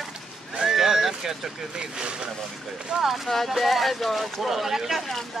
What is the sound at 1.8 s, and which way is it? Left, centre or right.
Speech, right.